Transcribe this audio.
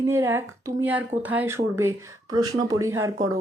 3-1, তুমি আর কোথায় সরবে, প্রশ্ন পরিহার করো।